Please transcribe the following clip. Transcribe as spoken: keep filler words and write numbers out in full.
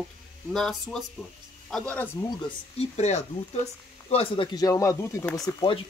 Nas suas plantas. Agora as mudas e pré-adultas, igual essa daqui já é uma adulta, então você pode